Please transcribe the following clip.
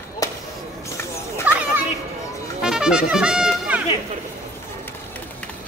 はい。